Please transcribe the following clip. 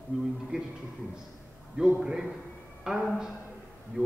Will indicate two things: your grade and your